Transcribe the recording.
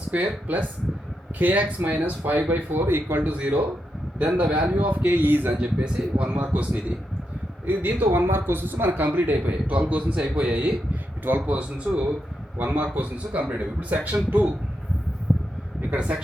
Square plus kx minus 5 by 4 equal to 0, then the value of k is అని చెప్పేసి one mark question ఇది. దీంతో one mark questions మనకు complete అయిపోయాయి. 12 questions అయిపోయాయి. 12 questions, one mark questions complete అయిపోయాయి. ఇప్పుడు సెక్షన్ 2, ఇక్కడ సెక్షన్.